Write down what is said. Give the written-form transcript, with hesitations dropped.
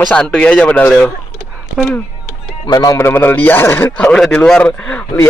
Santuy aja padahal ya. Memang benar-benar liar. Kalau udah di luar liar.